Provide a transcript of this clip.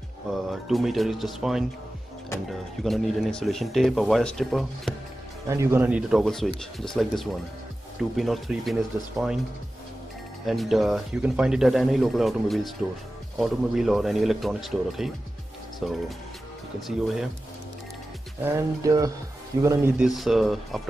2 meter is just fine. And you're gonna need an insulation tape, a wire stripper, and you're gonna need a toggle switch just like this one. 2 pin or 3 pin is just fine. And you can find it at any local automobile store, automobile or any electronic store. Okay, so you can see over here. And you're gonna need this